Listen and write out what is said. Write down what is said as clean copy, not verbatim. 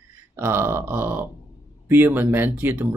វាមិនមែនជាទម្